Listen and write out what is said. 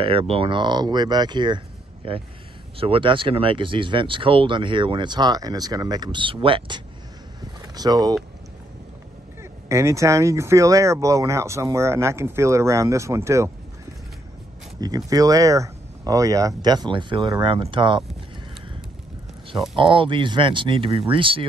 Air blowing all the way back here, okay? So what that's gonna make is these vents cold under here when it's hot, and it's gonna make them sweat. So anytime you can feel air blowing out somewhere, and I can feel it around this one too. You can feel air. Oh yeah, I definitely feel it around the top. So all these vents need to be resealed.